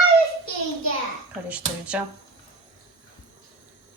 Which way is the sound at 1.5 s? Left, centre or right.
Centre.